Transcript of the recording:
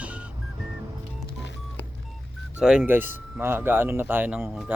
So ayun guys, mag-aano na tayo ng